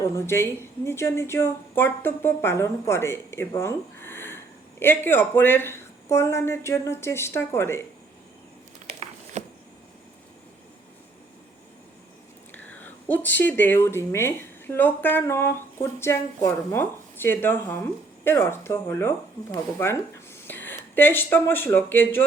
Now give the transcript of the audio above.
অনুযায়ী নিজ নিজ কর্তব্য পালন করে এবং একে অপরের কল্যাণের জন্য চেষ্টা করে। উৎসিদেউরিমে লোকান কুর্যাং কর্ম চেদহম এর অর্থ হল, ভগবান 23তম শ্লোকে।